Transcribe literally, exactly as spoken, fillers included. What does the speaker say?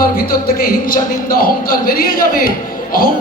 ভিতর থেকে হিংসা, নিন্দা, অহংকার বেরিয়ে যাবে। অহংকার।